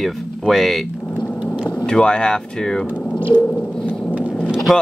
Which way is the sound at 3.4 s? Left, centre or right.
Centre.